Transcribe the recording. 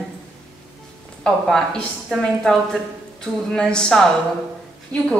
Opa, isto também está tudo manchado. E o que eu